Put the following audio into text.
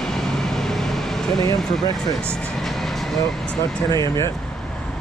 10 a.m. for breakfast. Well, it's not 10 a.m. yet.